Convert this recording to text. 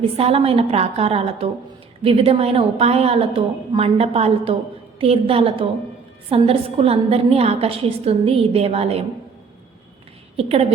విశాలమైన ప్రాకారాలతో, వివిధమైన ఉపాయాలతో, మండపాలతో, తీర్థాలతో సందర్శకులందరినీ ఆకర్షిస్తుంది ఈ దేవాలయం. ఇక్కడ.